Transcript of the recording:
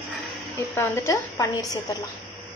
இப்போ வந்துட்டு பன்னீர் சேர்த்துடலாம்.